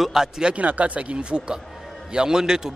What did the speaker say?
Atriaki na kati ya kimvuka yango nde.